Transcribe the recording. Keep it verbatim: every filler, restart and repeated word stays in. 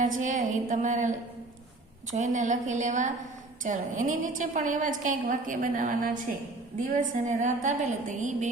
છે એ તમારે જોઈને લખી લેવા. ચલો, એની નીચે પણ એવા જ કંઈક વાક્ય બનાવવાના છે. દિવસ અને રાત આપેલું તો એ બે.